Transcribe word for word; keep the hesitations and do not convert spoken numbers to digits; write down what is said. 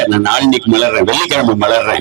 நான் நாளைக்கு மலர்றேன், வெள்ளிக்கிழமை மலர்றேன்.